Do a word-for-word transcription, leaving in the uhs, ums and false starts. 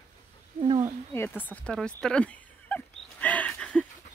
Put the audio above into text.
Ну, это со второй стороны.